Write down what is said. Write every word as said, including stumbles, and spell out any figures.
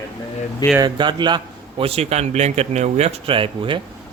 એટલે બે ગાદલા, ઓશિકાન, બ્લેન્કેટ ને એવું એક્સ્ટ્રા આપ્યું છે.